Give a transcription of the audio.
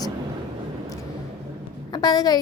അപ്പോൾ അത്.